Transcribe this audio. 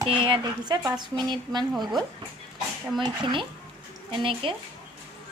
এয়া দেখিছে, 5 মিনিটমান হৈ গ'ল। মই এইখিনি এনেকৈ।